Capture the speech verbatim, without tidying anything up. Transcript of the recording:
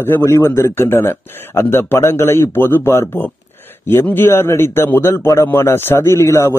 வெளிவந்திருக்கின்றன. அந்த படங்களை இப்போது பார்ப்போம். எம்ஜிஆர் நடித்த முதல் படமான சதிலீலாவதி.